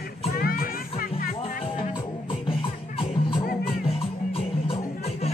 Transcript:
Get low, baby. Get low, baby. Get low, baby.